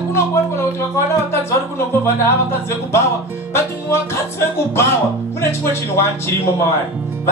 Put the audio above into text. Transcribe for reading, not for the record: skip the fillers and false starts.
Kunokuona kuti vakaona vakadzi vari kunobva vati ha, vakadzi vekubhawa, but muvakadzi vekubhawa mune chimwe chinhu wani chirimo mavari.